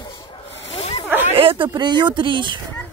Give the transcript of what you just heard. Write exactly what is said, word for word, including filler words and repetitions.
Это приют Рич.